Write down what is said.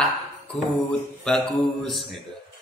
Good, bagus gitu.